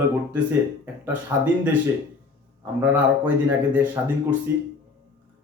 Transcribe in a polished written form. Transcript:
ঘটতেছে একটা স্বাধীন দেশে। আমরা না আরো কয়েকদিন আগে দেশ স্বাধীন করছি।